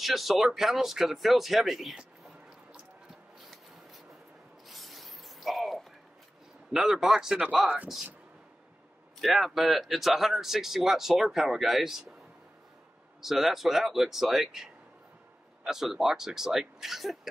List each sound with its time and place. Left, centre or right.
0.0 s speech: centre
4.6 s a sound: centre
6.7 s speech: centre
7.6 s speech: right
9.2 s speech: centre
13.2 s speech: centre